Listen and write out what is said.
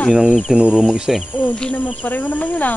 Yun ang tinuro mo isa eh. Oh, di naman pareho naman yun ah.